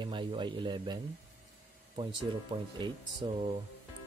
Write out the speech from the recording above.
MIUI 11.0.8. So,